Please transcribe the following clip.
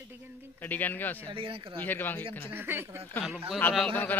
ᱟᱹᱰᱤ ᱜᱟᱱ ᱜᱮ ᱵᱟᱥᱮ? ᱟᱹᱰᱤ ᱜᱟᱱ ᱠᱚᱨᱟᱣ ᱩᱭᱦᱟᱹᱨ ᱜᱮ ᱵᱟᱝ ᱦᱩᱭᱩᱜ ᱠᱟᱱᱟ᱾ ᱟᱞᱵᱟᱢ ᱠᱚ ᱠᱚᱨᱟᱣ᱾